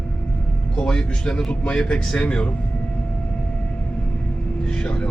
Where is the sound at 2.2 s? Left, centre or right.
Left.